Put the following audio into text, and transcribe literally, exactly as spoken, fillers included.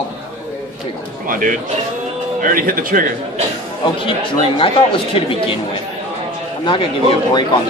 Come on, dude. I already hit the trigger. Oh, keep dreaming. I thought it was two to begin with. I'm not gonna give you a break on